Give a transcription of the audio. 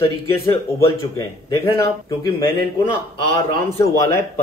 तरीके से उबल चुके हैं, देख रहे हैं ना आप, क्योंकि मैंने इनको ना आराम से उबाला है।